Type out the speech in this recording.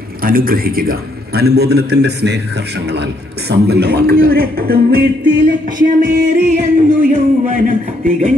അനുഗ്രഹിക്കുക, അനുമോദനത്തിന്റെ സ്നേഹഹർഷങ്ങളാൽ സമ്പന്നമാക്കുക. രക്തം വീഴ്ത്തി ലക്ഷ്യമേറിയെന്നു യൗവനം.